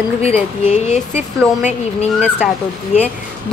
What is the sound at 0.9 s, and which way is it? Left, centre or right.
Speech, left.